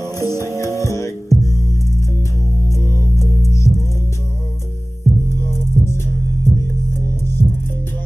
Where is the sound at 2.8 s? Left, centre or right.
Right.